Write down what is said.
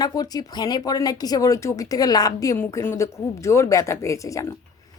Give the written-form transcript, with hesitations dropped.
করছি, ফ্যানে পড়ে না কিসে বড় চৌকির থেকে লাফ দিয়ে মুখের মধ্যে খুব জোর ব্যথা পেয়েছে জানো।